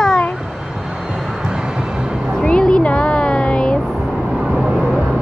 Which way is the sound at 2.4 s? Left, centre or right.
Centre.